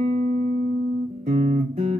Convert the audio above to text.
(no speech)